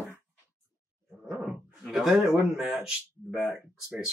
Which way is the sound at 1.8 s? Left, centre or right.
Centre.